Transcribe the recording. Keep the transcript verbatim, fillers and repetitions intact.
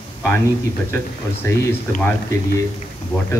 पानी की बचत और सही इस्तेमाल के लिए वाटर।